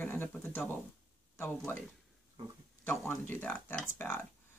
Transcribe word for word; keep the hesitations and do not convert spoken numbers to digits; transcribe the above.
Gonna end up with a double, double blade. Okay. Don't wanna do that. That's bad.